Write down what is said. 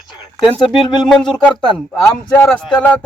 त्यांचं bill bill मंजूर करताना आमच्या रस्त्याला.